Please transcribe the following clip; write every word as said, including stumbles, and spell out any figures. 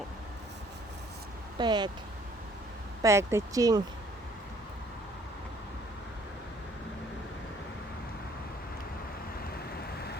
แปลก แปลกแต่จริง